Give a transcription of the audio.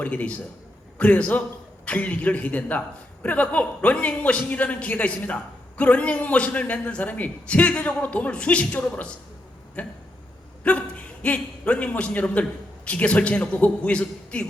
버리게 돼 있어요. 그래서 달리기를 해야 된다. 그래갖고 런닝머신이라는 기계가 있습니다. 그 런닝머신을 만든 사람이 세계적으로 돈을 수십조를 벌었어요. 네? 그리고 이 런닝머신 여러분들 기계 설치해놓고 그 위에서 뛰고.